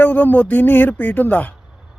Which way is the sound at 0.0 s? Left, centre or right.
Left.